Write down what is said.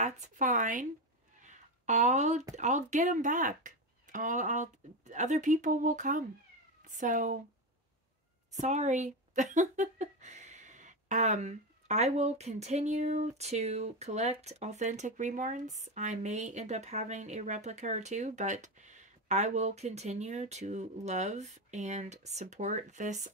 That's fine. I'll get them back. Other people will come. So, sorry. I will continue to collect authentic Reborns. I may end up having a replica or two, but I will continue to love and support this.